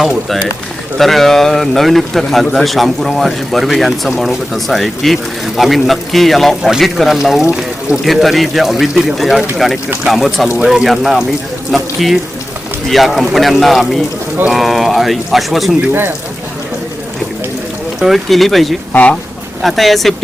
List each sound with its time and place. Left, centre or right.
0.9 s speech: centre
4.5 s speech: centre
15.9 s speech: right
18.0 s speech: centre